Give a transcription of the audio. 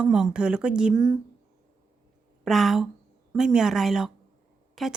องมองเธอแล้วก็ยิ้ม เปล่า ไม่มีอะไรหรอก แค่